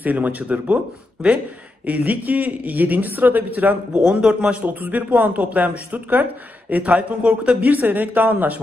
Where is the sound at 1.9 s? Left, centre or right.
Right.